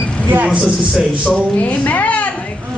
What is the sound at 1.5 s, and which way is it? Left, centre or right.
Speech, left.